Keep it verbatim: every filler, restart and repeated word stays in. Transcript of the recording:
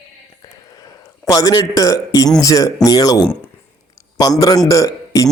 പതിനെട്ട് ഇഞ്ച് നീളവും പന്ത്രണ്ട്.